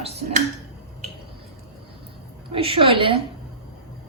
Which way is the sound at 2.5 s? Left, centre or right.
Centre.